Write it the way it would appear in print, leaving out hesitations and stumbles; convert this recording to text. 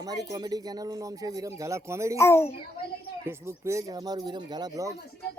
અમારી કોમેડી ચેનલનું નામ છે વિરમ ઝાલા comedy. Facebook page અમારું વિરમ ઝાલા બ્લોગ.